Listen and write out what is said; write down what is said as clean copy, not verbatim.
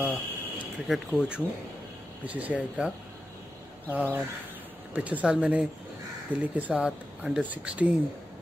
Cricket coach हूँ BCCI का। पिछले साल मैंने दिल्ली के साथ अंडर 16।